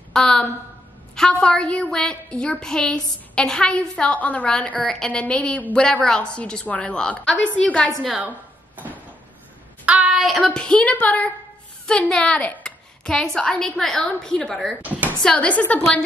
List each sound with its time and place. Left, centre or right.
0.1 s a woman's voice: centre
8.1 s a sound: right
9.8 s child singing: centre
10.1 s child singing: centre
10.4 s a woman's voice: centre
15.2 s a woman's voice: centre